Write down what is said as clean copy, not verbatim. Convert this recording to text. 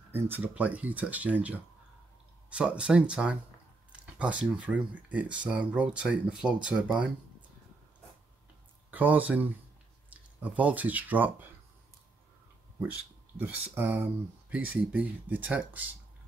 into the plate heat exchanger. So at the same time, passing through, it's rotating the flow turbine, causing a voltage drop which the PCB detects.